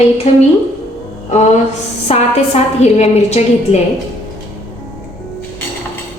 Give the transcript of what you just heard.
इथं मी 6 ते 7 हिरव्या मिरच्या घेतल्या आहेत.